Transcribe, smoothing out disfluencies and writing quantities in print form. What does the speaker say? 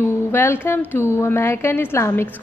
Welcome to American Islamic.